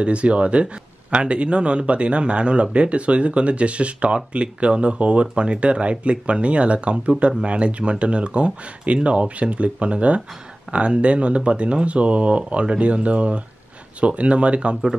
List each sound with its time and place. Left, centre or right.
0.0 s speech: right